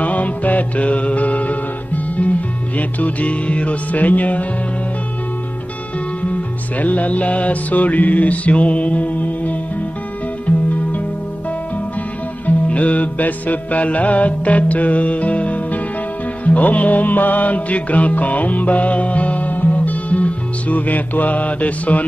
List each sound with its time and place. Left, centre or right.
0.0 s music: left
2.8 s mantra: left
6.8 s mantra: left
10.4 s music: left
12.4 s music: left